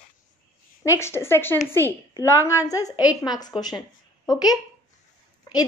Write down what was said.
Next section C, long answers 8 marks question. Okay.